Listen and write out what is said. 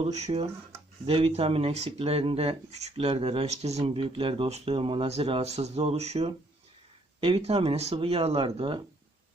Oluşuyor. D vitamini eksiklerinde küçüklerde raşitizm, büyüklerde osteomalazi rahatsızlığı oluşuyor. E vitamini sıvı yağlarda.